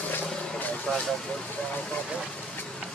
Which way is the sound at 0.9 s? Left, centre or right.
Centre.